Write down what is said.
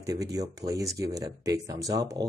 The video, please give it a big thumbs up.